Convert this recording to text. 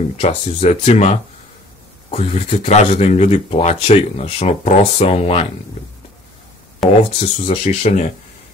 Čast izuzecima, koji, brate, traže da im ljudi plaćaju, znaš, ono, prosa online. Ovce su za šišanje.